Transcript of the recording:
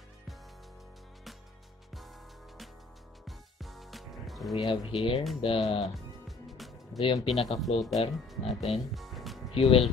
So we have here ito yung pinaka-floater natin, fuel.